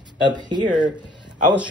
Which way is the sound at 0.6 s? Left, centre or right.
Right.